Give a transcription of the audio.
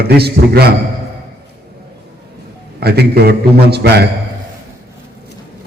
This program, I think 2 months back.